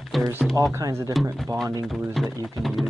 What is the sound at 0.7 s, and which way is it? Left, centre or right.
Speech, right.